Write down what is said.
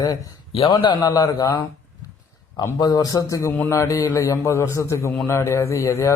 எவன்டா நல்லா இருக்கான்? 50 வருஷத்துக்கு முன்னாடி இல்லை 80 வருஷத்துக்கு முன்னாடியாவது எதையாவது.